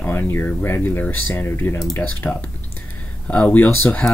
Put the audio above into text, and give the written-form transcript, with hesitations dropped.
On your regular standard GNOME desktop. We also have